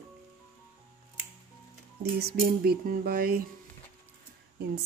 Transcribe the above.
These been bitten by insects.